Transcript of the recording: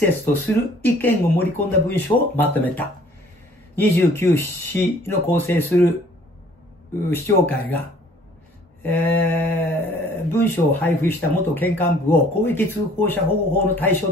設とする意見を盛り込んだ文書をまとめた。29市の構成する市長会が、文書を配布した元県幹部を公益通報者保護法の対象。